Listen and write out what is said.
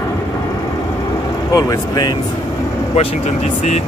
Always planes. Washington DC.